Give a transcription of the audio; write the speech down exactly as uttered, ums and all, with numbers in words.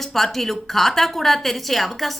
పార్టీలు ఖాతా కూడా తెరిచే అవకాశం.